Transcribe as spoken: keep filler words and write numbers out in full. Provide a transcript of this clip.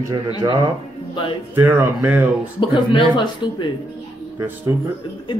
In a job, Like, there are males. Because males men, are stupid. They're stupid?